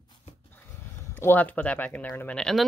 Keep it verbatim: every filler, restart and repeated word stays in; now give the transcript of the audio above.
We'll have to put that back in there in a minute. And then